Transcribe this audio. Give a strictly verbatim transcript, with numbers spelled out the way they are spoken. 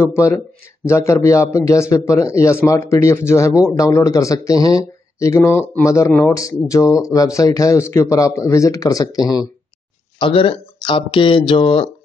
ऊपर जाकर भी आप गैस पेपर या स्मार्ट पीडीएफ जो है वो डाउनलोड कर सकते हैं। इग्नू मदर नोट्स जो वेबसाइट है उसके ऊपर आप विजिट कर सकते हैं। अगर आपके जो।